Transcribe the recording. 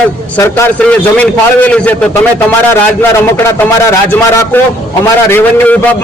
સરકારશ્રીએ જમીન ફાળવેલી છે, તો તમે તમારા રાજના રમકડા તમારા રાજમાં રાખો, અમારા રેવન્યુ વિભાગ.